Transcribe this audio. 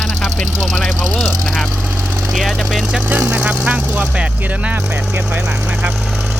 นะครับ เป็นพวงมาลัย power นะครับ เกียร์จะเป็น shuttle นะครับ ข้างตัว 8 เกียร์เดินหน้า 8 เกียร์ถอยหลังนะครับ